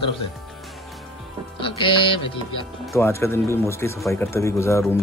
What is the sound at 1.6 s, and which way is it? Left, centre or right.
Speech, centre.